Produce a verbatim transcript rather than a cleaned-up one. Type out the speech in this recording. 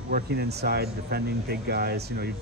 Working inside, defending big guys, you know, you've